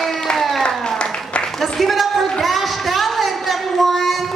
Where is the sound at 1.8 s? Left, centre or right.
Centre.